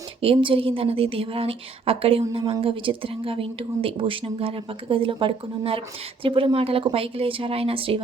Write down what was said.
ఏం జరిగిందన్నది దేవరాణి. అక్కడే ఉన్న మంగ విచిత్రంగా వింటూ ఉంది. భూషణం గారు ఆ పక్క గదిలో పడుకుని ఉన్నారు. త్రిపుర మాటలకు పైకి లేచారు ఆయన.